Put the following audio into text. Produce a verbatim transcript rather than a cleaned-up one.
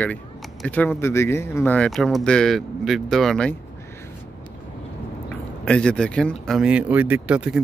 গাড়ি। এটার মধ্যে দেখি না, এটার মধ্যে রেট দেওয়া নাই। এই যে দেখেন, আমি ওই দিকটাতে কিন্তু।